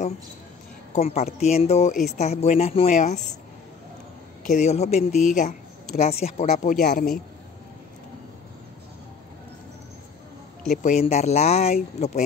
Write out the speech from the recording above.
Compartiendo estas buenas nuevas. Que Dios los bendiga. Gracias por apoyarme. Le pueden dar like, lo pueden